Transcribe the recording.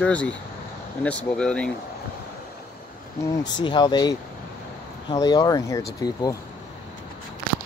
Jersey Municipal Building. See how they are in here to people.